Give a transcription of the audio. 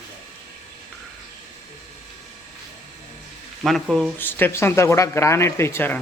మనకు స్టెప్స్ అంతా కూడా గ్రానైట్తో ఇచ్చారండి.